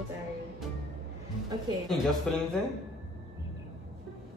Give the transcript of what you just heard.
Sorry. Okay. You just spell anything?